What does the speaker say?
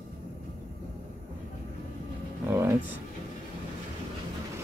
All right.